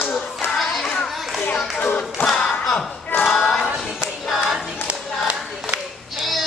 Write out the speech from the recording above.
ตูดซ้าย เสียบตูดขวา อ้าว ร้อนจริงๆร้อนจริงๆร้อนจริงๆ